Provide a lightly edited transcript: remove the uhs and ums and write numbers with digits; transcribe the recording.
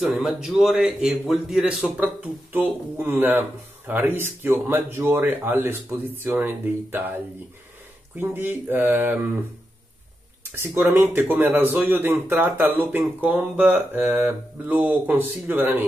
Maggiore e vuol dire soprattutto un rischio maggiore all'esposizione dei tagli. Quindi sicuramente come rasoio d'entrata all'open comb lo consiglio veramente.